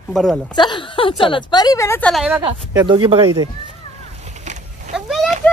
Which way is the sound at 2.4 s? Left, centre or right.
Centre.